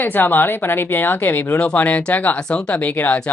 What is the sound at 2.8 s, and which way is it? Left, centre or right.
Speech, left.